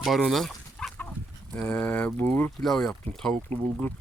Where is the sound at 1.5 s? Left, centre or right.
Centre.